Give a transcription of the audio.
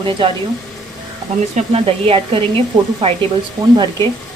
होने जा रही हूँ। अब हम इसमें अपना दही ऐड करेंगे 4 to 5 table spoon भर के।